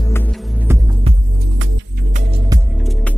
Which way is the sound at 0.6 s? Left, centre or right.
Centre.